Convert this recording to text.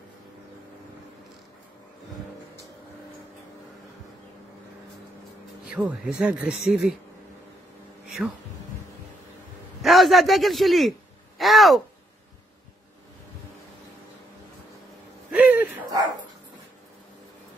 יואו, איזה אגרסיבי. יואו. אהו, זה הדגל שלי! אהו!